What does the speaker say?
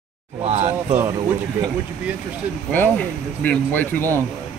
Slide thud a little bit. Would you be interested in Well, it's been way too long.